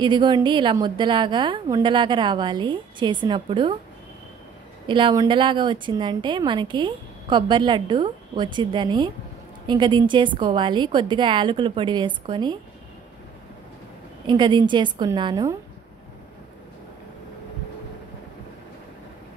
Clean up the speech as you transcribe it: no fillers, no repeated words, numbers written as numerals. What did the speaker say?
ఇదిగోండి, ఇలా ముద్దలాగా ఉండలాగా రావాలి చేసినప్పుడు. ఇలా ఉండలాగా వచ్చిందంటే మనకి కొబ్బరి లడ్డు వచ్చిద్దని. ఇంకా దించేసుకోవాలి. కొద్దిగా యాలకుల పొడి వేసుకొని ఇంకా దించేసుకున్నాను.